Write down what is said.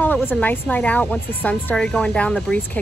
It was a nice night out. Once the sun started going down, the breeze kicked